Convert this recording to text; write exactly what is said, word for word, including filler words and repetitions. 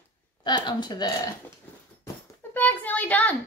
That onto there. The bag's nearly done.